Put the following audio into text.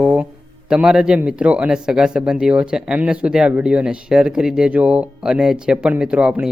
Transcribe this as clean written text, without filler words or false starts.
તમારા જે મિત્રો અને સગા સંબંધીઓ છે એમને સુધી આ વિડીયોને શેર કરી દેજો અને જે પણ મિત્રો આપણી